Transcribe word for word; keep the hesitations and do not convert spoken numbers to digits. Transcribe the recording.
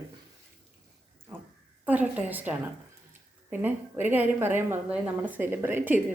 അത്ര ടേസ്റ്റാണ്. പിന്നെ ഒരു കാര്യം പറയാൻ മറന്നുപോയി, നമ്മൾ സെലിബ്രേറ്റ് ചെയ്ത്.